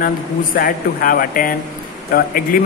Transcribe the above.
Who said to have attained the.